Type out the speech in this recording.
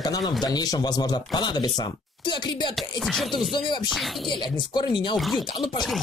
Она нам в дальнейшем, возможно, понадобится. Так, ребята, эти чертовы зомби вообще офигели, они скоро меня убьют. А ну пошли.